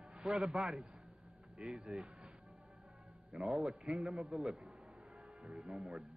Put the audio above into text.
Where are the bodies? Easy. In all the kingdom of the living, there is no more